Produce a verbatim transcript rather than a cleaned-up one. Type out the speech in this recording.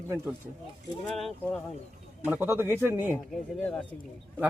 Treatment চলছে? Treatment করা হয়নি। মানে কোথাও তো গিয়েছিলেন নিয়ে? গিয়েছিলে রাঁচি।